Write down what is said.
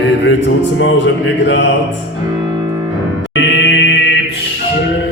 I wytłuc może mnie grad. I przy.